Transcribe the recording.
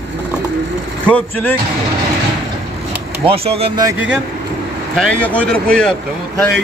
Ko'pchilik moshina olgandan keyin tagiga qo'ydirib qo'yapti. U tagiga.